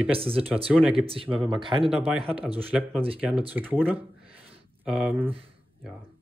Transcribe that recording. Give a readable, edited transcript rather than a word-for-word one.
Die beste Situation ergibt sich immer, wenn man keine dabei hat, also schleppt man sich gerne zu Tode. Ja.